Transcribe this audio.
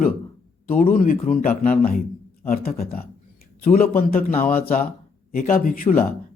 तोडून विखरून टाकणार नाहीत. अर्थकथा. चूलपंथक नावाचा एका भिक्षूला.